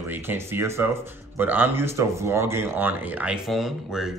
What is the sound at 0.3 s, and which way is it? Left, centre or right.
A man's voice, centre.